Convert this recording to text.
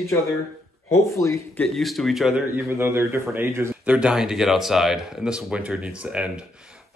Each other, hopefully get used to each other, even though they're different ages. They're dying to get outside, and this winter needs to end.